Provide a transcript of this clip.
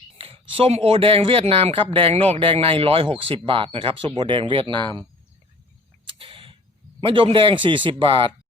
ส้มโอแดงเวียดนามครับแดงนอกแดงใน160 บาทนะครับส้มโอแดงเวียดนาม มะยมแดง 40 บาท